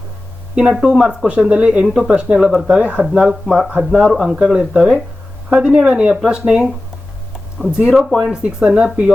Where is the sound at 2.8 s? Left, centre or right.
Right.